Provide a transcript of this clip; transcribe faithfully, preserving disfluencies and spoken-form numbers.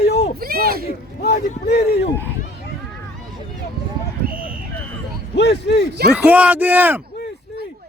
Вадик, Вадик, в линию! Вышли! Виходим! Вышли!